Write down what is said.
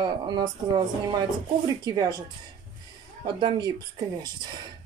Она сказала, занимается коврики, вяжет. Отдам ей, пускай вяжет.